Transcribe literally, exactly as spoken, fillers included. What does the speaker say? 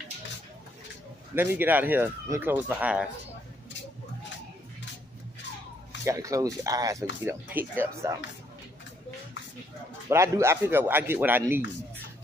Let me get out of here. Let me close my eyes. You gotta close your eyes so you get up picked up something. But I do, I pick up, I get what I need.